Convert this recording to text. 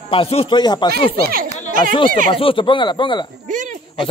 Pa'l susto, hija, pa'l susto. Pa'l susto, pa'l susto, póngala, póngala. O